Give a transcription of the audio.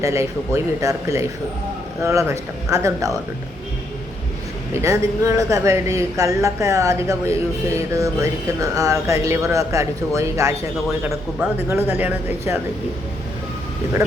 Life പോയി, വീട്ടുകാർക്ക് life ഉള്ള നഷ്ടം അതുണ്ടാവുന്നുണ്ട്. പിന്നെ നിങ്ങൾ കള്ളൊക്കെ അധികം യൂസ് ചെയ്ത് മരിക്കുന്ന ആൾക്കാർ, ലിവറൊക്കെ അടിച്ചു പോയി കാശൊക്കെ പോയി കിടക്കുമ്പോൾ നിങ്ങൾ കല്യാണം കഴിച്ചാണെങ്കിൽ നിങ്ങളുടെ.